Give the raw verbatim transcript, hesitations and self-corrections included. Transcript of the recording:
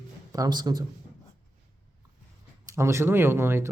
Var mı sıkıntı? Anlaşıldı mı yield on rate?